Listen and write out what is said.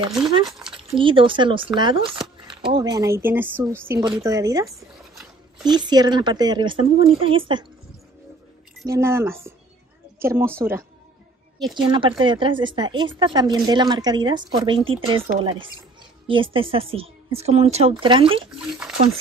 Arriba y dos a los lados. Oh, vean, ahí tiene su simbolito de Adidas. Y cierra en la parte de arriba. Está muy bonita esta. Vean nada más. Qué hermosura. Y aquí en la parte de atrás está esta también de la marca Adidas por $23. Y esta es así. Es como un short grande con